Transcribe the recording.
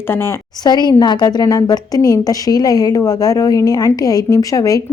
ಸರಿ, ಇನ್ನಾಗಾದ್ರೆ ನಾನು ಬರ್ತೀನಿ ಅಂತ ಶೀಲಾ ಹೇಳುವಾಗ ರೋಹಿಣಿ, ಆಂಟಿ 5 ನಿಮಿಷ ವೆಯ್ಟ್.